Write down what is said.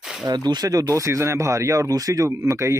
दूसरे जो दो सीज़न है बहारिया और दूसरी जो मकई।